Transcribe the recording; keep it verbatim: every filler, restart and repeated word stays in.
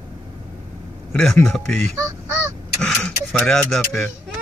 اڑے آندا پئی فریاد پہ۔